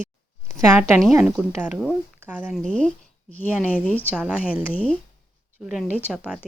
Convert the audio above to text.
Fat అని అనుకుంటారు. కాదండి, ఘీ అనేది చాలా హెల్దీ. చూడండి, చపాతీ.